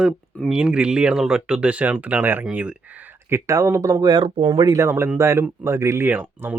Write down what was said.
മീൻ grill ചെയ്യണം എന്നുള്ള ഒറ്റ ഉദ്ദേശത്തിലാണ് ഇറങ്ങിയത്. കിട്ടാതെ വന്നപ്പോൾ നമുക്ക് വേറെ പോകാൻ വഴിയില്ല, നമ്മളെന്തായാലും ഗ്രില്ല് ചെയ്യണം. നമ്മൾ.